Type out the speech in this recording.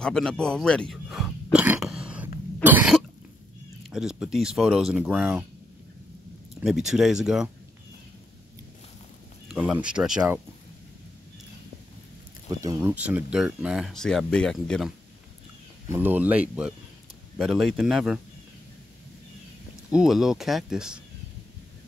Popping up already. I just put these photos in the ground maybe 2 days ago. Gonna let them stretch out. Put them roots in the dirt, man. See how big I can get them. I'm a little late, but better late than never. Ooh, a little cactus.